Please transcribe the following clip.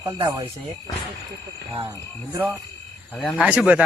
મોકલતા હોય છે. હા મિત્રો, હવે અમે આ શું બતાવે?